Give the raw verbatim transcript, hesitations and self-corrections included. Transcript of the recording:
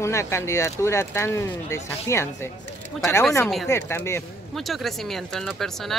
Una candidatura tan desafiante, Mucho para una mujer también. Mucho crecimiento en lo personal.